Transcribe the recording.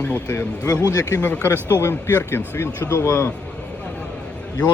Двигун, який ми використовуємо, Perkins, він чудово його.